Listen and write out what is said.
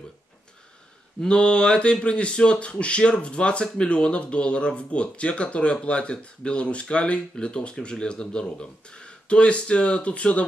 Но это им принесет ущерб в 20 миллионов долларов в год, те, которые платит Беларуськалий литовским железным дорогам. То есть тут все довольно.